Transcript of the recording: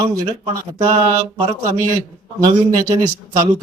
गेलं, पण आता परत आम्ही नवीन याच्याने चालू.